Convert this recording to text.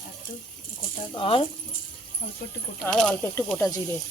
আর অল্প একটু গোটা জিরে।